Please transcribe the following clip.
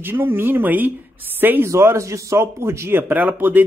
De no mínimo aí 6 horas de sol por dia, para ela poder